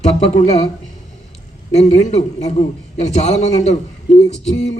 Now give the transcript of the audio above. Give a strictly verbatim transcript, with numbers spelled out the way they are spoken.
తప్పకుండా నేను రెండు, నాకు ఇలా చాలామంది అంటారు, నువ్వు ఎక్స్ట్రీమ్.